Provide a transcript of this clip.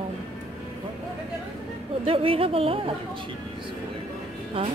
Well, there we have a lot. Cheese flavor. Huh?